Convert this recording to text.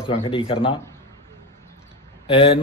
Waan ka dhigi karnaa.